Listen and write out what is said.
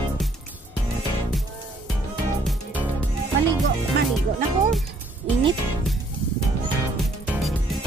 Maligo, maligo na ko. Init.